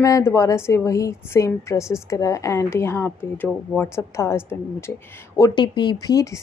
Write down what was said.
मैं दोबारा से वही सेम प्रोसेस करा एंड यहाँ पे जो व्हाट्सअप था इस पर मुझे OTP भी।